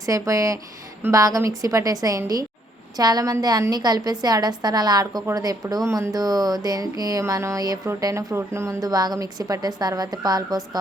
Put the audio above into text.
అయిపోయి బాగా మిక్సీ పట్టేసేయండి. చాలామంది అన్నీ కలిపేసి ఆడేస్తారు, అలా ఆడుకోకూడదు ఎప్పుడు. ముందు దేనికి మనం ఏ ఫ్రూట్ అయినా ఫ్రూట్ని ముందు బాగా మిక్సీ పట్టేసి తర్వాత పాలు పోసుకోవాలి.